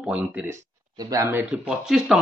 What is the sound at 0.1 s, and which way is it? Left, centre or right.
Speech, centre.